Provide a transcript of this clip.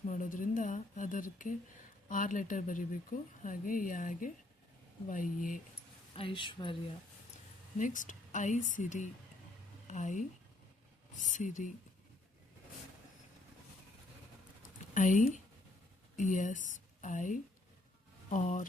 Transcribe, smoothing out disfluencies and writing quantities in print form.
ಮಾಡೋದ್ರಿಂದ ಅದಕ್ಕೆ R letter ಬರೀಬೇಕು. ಹಾಗೆ ಯಾಗೆ YA, Aishwarya. Next I Siri, I Siri, ISIR.